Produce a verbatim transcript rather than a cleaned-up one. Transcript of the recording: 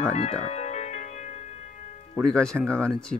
아니다. 우리가 생각하는 집.